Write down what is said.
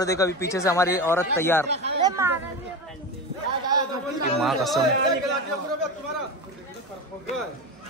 देखो, अभी पीछे से हमारी औरत तैयार। माँ कसम।